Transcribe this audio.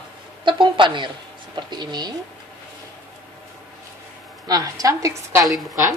tepung panir seperti ini. Nah, cantik sekali bukan?